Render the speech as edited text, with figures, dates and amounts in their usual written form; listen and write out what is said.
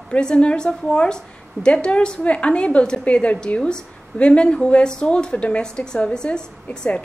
Prisoners of wars, debtors who were unable to pay their dues, women who were sold for domestic services, etc.